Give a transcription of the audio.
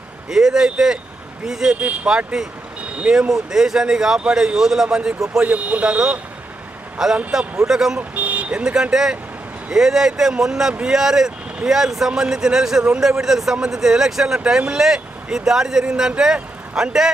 ఏదైతే BJP party మేము దేశాన్ని కాపాడే యోధుల మంచి గొప్ప చెప్పుకుంటారో అదంతా బూటకం. ఎందుకంటే ఏదైతే మొన్న బీఆర్కి సంబంధించిన ఎలక్షన్, రెండో విడతకు సంబంధించిన ఎలక్షన్ల టైంలో ఈ దాడి జరిగిందంటే అంటే.